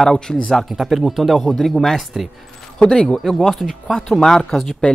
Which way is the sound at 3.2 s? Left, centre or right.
Centre.